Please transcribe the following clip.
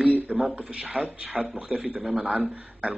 بموقف الشحات، شحات مختفي تماما عن.